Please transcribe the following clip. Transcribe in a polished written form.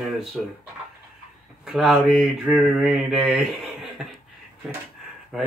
And it's a cloudy, dreary, rainy day. Right.